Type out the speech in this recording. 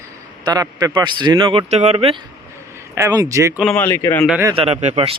তারা papers renew করতে পারবে এবং যে কোনো মালিকের আন্ডারে তারা পেপারস।